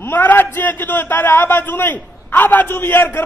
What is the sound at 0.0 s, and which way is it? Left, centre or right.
A man's voice, left.